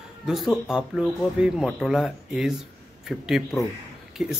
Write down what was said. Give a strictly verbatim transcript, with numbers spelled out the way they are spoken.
दोस्तों आप लोगों को अभी Motorola as fifty pro की।